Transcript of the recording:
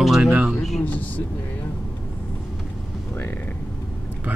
Lying down. Everyone's just sitting there, yeah. Where?